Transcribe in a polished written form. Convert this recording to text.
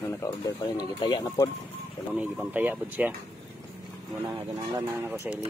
Na naka-order pa rin, gitaya na pod. So ni gibantaya pod siya. Muna nga kinahanglan na nako sa.